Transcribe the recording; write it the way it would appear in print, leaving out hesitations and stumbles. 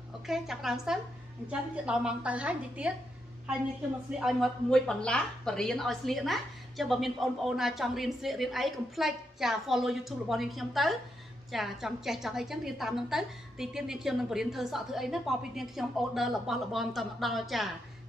OK ចាប់ដើមសិនអញ្ចឹងគឺដល់ម៉ោងទៅហើយបន្តិចទៀតហើយនេះខ្ញុំនឹងស្លៀកឲ្យមួយបន្លាបរៀនឲ្យស្លៀកណា។ចាំបើមានបងប្អូនណាចង់រៀនស្លៀករៀនអីកុំភ្លេចចា follow YouTube របស់នាងខ្ញុំទៅចាចង់ចេះចង់អីចឹងរៀនតាមហ្នឹងទៅ។ទីទៀតនាងខ្ញុំនឹងបរៀនធ្វើសក់ធ្វើអីណាបពីនាងខ្ញុំ order របស់របរទៅមកដល់ចា។